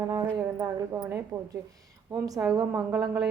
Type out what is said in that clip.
இருந்து அருள்பவனே போற்றி. ஓம் சர்வ மங்களங்களை.